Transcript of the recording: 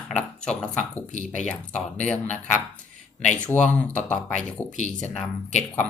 รับชมรับฟังครูพีไปอย่างต่อเนื่องนะครับ ในช่วงต่อๆไปเดี๋ยวครูพีจะนำเกร็ดความ